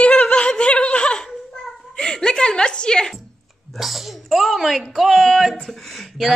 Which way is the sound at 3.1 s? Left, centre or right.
Centre.